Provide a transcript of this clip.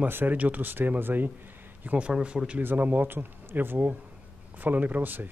Uma série de outros temas aí, e conforme eu for utilizando a moto, eu vou falando aí pra vocês.